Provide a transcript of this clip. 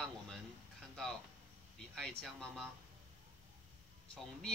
让我们看到李爱江妈妈从。